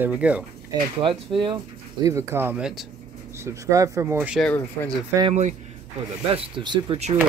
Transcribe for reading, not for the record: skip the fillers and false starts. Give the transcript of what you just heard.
There we go. And if you like this video, leave a comment, subscribe for more, share it with your friends and family for the best of Super Chewer